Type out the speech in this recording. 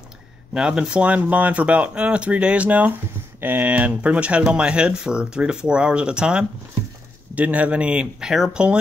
Now I've been flying mine for about 3 days now, and pretty much had it on my head for 3 to 4 hours at a time. Didn't have any hair pulling.